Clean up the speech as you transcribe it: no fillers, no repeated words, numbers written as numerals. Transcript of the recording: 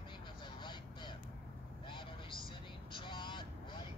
With a right bend. Natalie sitting trot, right.